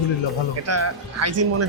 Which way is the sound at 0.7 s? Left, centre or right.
Right.